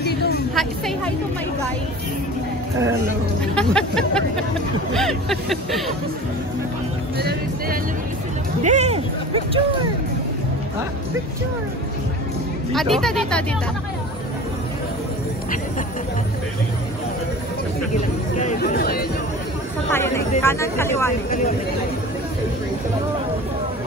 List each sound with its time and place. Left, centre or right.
0.6 s speech: centre
3.5 s speech: centre
7.2 s speech: right
8.6 s speech: right
12.7 s speech: centre
18.4 s speech: left
19.9 s speech: centre